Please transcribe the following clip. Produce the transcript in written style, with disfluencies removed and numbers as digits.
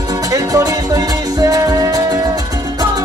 El torito y dice.